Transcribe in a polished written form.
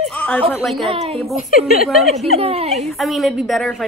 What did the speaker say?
I put like a tablespoon of brown sugar. Nice. I mean, it'd be better if I